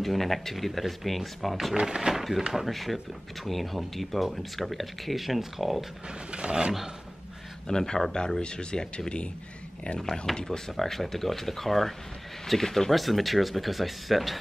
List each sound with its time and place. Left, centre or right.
0.0 s speech: centre
1.8 s speech: centre
2.5 s speech: centre
6.0 s speech: right
7.6 s speech: centre
9.9 s speech: centre
10.7 s speech: centre